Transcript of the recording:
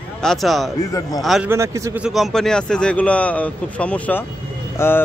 আচ্ছা, আসবে না। কিছু কিছু কোম্পানি আছে যেগুলো খুব সমস্যা।